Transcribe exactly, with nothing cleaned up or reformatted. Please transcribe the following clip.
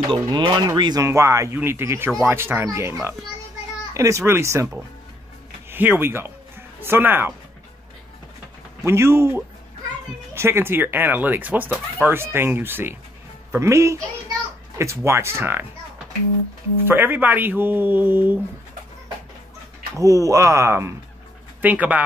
The one reason why you need to get your watch time game up. And it's really simple. Here we go. So now, when you check into your analytics, what's the first thing you see? For me, it's watch time. For everybody who, who um think about